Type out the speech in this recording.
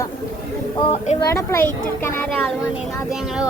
ഓ, ഇവിടെ പ്ലേറ്റ് എടുക്കാൻ ഒരാൾ വന്നിരുന്നു. അത് ഞങ്ങൾ.